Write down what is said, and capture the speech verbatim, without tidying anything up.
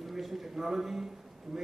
Information technology to make.